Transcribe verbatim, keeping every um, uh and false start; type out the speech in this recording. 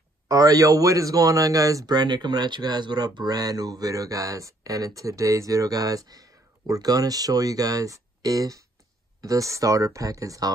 Alright, yo, what is going on, guys? Brandon coming at you guys with a brand new video, guys. And in today's video, guys, we're gonna show you guys if the starter pack is out.